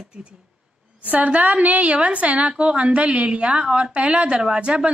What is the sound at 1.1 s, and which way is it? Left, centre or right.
A woman's voice, right.